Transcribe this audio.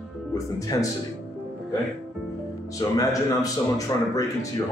with intensity, okay? So imagine I'm someone trying to break into your